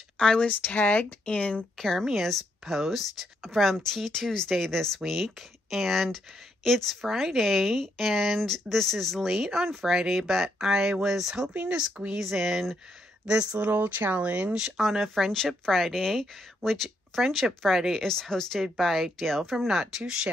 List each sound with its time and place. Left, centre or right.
0.2 s speech: centre
0.5 s speech: left
1.8 s speech: centre
11.7 s speech: centre
12.2 s speech: centre
13.3 s speech: centre
13.6 s speech: right
14.6 s speech: centre